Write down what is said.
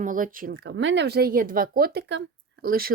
Молодчинка. В мене вже є два котика. Лишилося.